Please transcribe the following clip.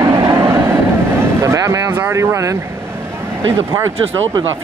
The Batman's already running. I think the park just opened a